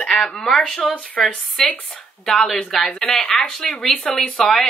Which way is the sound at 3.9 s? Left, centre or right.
Centre.